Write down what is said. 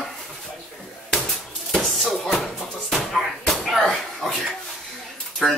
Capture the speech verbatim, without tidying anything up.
It's so hard to put this thing on. Okay. Turn.